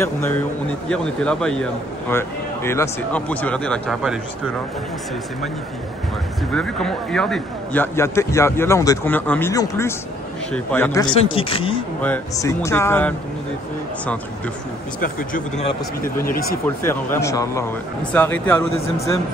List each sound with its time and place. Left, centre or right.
0.8 s a man's voice: centre
6.5 s a man's voice: centre
15.0 s speech: left
16.6 s a man's voice: centre